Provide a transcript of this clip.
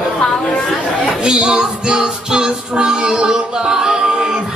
Is this just real life?